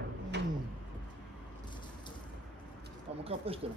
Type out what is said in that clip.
Am mâncat peștele.